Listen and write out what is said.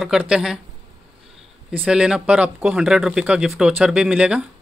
करते हैं। इसे लेना पर आपको 100 रुपये का गिफ्ट वाउचर भी मिलेगा।